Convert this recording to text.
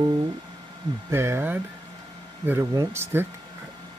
Bad that it won't stick.